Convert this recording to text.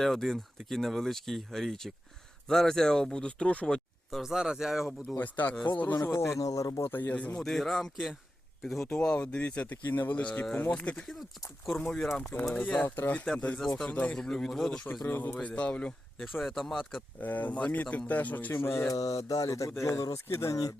Один такий невеличкий рійчик. Зараз я його буду струшувати. Тож зараз я його буду Ось так, холодно, не струшувати. холодно, але робота є завжди. Візьму дві рамки. Підготував, дивіться, такий невеличкий помостик. Такі, ну, типу, кормові рамки у мене є. Дві теплих Завтра, дай Бог, сюди заставних, зроблю відводочки, можливо, щось з нього привезу, вийде. поставлю. Якщо є там матка, ну, матка там, Замітив те, що чим думаю, що є, то далі так буде, бджоли розкидані.